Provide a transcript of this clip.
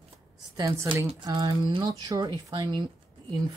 Stenciling. I'm not sure if I'm in